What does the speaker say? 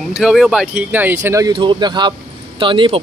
Travel by Teak ใน Channel YouTube นะครับ ตอนนี้ผม